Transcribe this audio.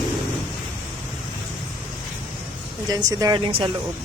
Andiyan si Darling sa loob.